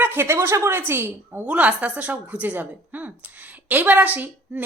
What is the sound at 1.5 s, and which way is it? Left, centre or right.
A woman's voice, right.